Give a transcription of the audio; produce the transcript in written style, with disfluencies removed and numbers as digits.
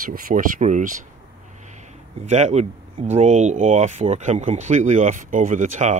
Or four screws. That would roll off or come completely off over the top.